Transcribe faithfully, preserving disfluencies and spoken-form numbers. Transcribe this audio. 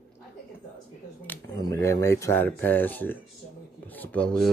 I think it does, because when you think I mean, they may try to pass it, but we'll.